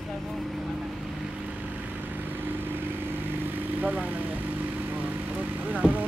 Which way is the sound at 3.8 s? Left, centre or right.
Right.